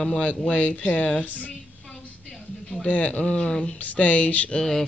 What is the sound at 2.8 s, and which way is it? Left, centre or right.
Speech, left.